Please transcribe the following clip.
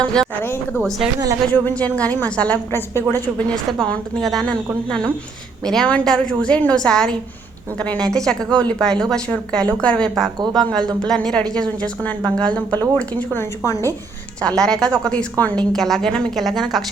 సరే, ఇంకా దోశలు వేయడం ఎలాగో చూపించాను, కానీ మసాలా రెసిపీ కూడా చూపించేస్తే బాగుంటుంది కదా అని అనుకుంటున్నాను. మీరేమంటారు? చూసేయండి ఒకసారి. ఇంకా నేనైతే చక్కగా ఉల్లిపాయలు, పచ్చిమిరపకాయలు, కరివేపాకు, బంగాళదుంపలు అన్నీ రెడీ చేసి ఉంచేసుకున్నాను. బంగాళదుంపలు ఉడికించుకుని ఉంచుకోండి, చల్లారాక తొక్క తీసుకోండి. ఇంకెలాగైనా మీకు ఎలాగైనా కక్ష.